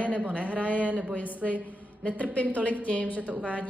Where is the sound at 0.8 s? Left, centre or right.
Right.